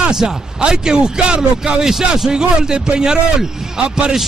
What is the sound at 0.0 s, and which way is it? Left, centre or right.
Speech, right.